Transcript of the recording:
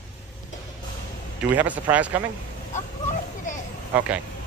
Do we have a surprise coming? Of course it is. Okay.